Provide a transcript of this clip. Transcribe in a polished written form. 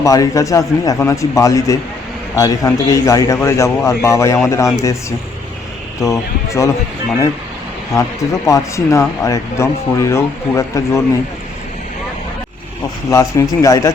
বাড়ির কাছে আসিনি, এখন আছি বালিতে। আর এখান থেকে এই গাড়িটা করে যাব, আর বাবাই আমাদের আনতে এসছে। তো চলো, মানে হাঁটতে তো পারছি না, আর একদম শরীরেও খুব একটা জোর নেই। লাস্ট ফিনিশিং গাড়িটা।